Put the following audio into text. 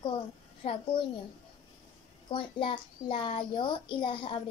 Con rasguños. La halló y la abrió.